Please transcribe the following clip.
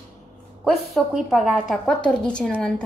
Questo qui pagata 14,99.